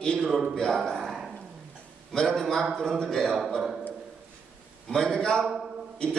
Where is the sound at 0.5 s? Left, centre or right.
Centre.